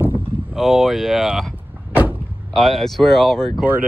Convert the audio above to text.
Oh yeah. I swear I'll record it.